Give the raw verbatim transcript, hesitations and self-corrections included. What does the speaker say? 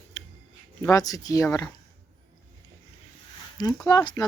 двадцять євро. Ну, класно.